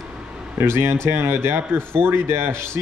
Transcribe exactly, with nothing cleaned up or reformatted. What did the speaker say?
There's the antenna adapter forty dash C.